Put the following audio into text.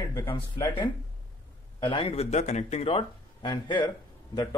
It becomes flattened, aligned with the connecting rod, and here the